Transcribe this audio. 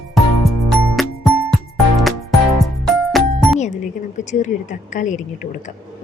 ഇനി അതിലേക്ക് നമുക്ക് ചെറിയൊരു തക്കാളി അരിഞ്ഞിട്ട് കൊടുക്കാം.